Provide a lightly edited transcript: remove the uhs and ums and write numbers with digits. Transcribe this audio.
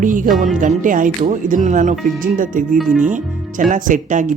ಈಗ 1 ಗಂಟೆ ಆಯಿತು. ಇದನ್ನು ನಾನು ಫ್ರಿಜ್ಜಿಂದ ತೆಗೆದಿದ್ದೀನಿ. ಚೆನ್ನಾಗಿ ಸೆಟ್ಟಾಗಿದೆ.